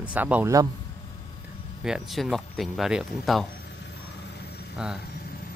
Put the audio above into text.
Xã Bàu Lâm, huyện Xuyên Mộc, tỉnh Bà Rịa Vũng Tàu.